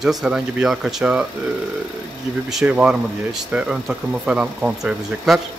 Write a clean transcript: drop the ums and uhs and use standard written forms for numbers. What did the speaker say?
Herhangi bir yağ kaçağı gibi bir şey var mı diye işte ön takımı falan kontrol edecekler.